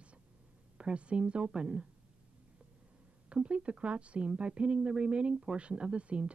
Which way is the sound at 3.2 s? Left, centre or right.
Right.